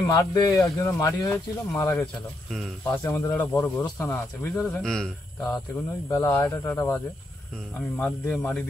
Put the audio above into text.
মাঠ দিয়ে একজনের মাটি হয়েছিল, মারা গেছিল। পাশে আমাদের একটা বড় গোরস্থান আছে, বুঝতে পেরেছেন? তা তখন ওই বেলা 2:30 টাটা বাজে, আমি মাঠ দিয়ে মাটি।